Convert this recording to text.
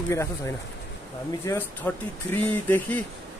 पुगिरहेको छैन। हामी चाहिँ 33देखि।